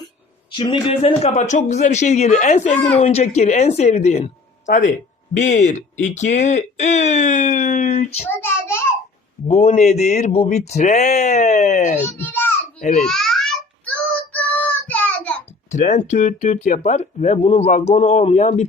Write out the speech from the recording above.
Şimdi gözlerini kapat. Çok güzel bir şey geliyor. En sevdiğin oyuncak geliyor. En sevdiğin. Hadi. 1, 2, 3. Bu nedir? Bu nedir? Bu bir tren. Evet. Tren tüt tüt yapar ve bunun vagonu olmayan bir